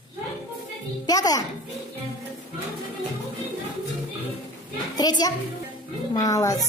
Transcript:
Пятая. Третья. Молодцы.